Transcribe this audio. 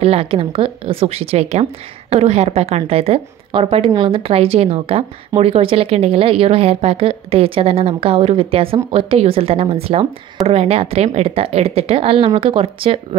ാക്കി നമുക്ക് സൂക്ഷിച്ച് വെക്കാം. ഒരു ഹെയർ പാക്കാണ് കേട്ടോ ഇത്. ഉറപ്പായിട്ട് നിങ്ങളൊന്ന് ട്രൈ ചെയ്ത് നോക്കാം. മുടി കൊഴിച്ചിലൊക്കെ ഉണ്ടെങ്കിൽ ഈ ഒരു ഹെയർ പാക്ക് തേച്ചാൽ തന്നെ നമുക്ക് ആ ഒരു വ്യത്യാസം ഒറ്റ യൂസിൽ തന്നെ മനസ്സിലാവും. പൗഡർ വേണ്ടേ അത്രയും എടുത്തിട്ട് അതിൽ നമുക്ക് കുറച്ച്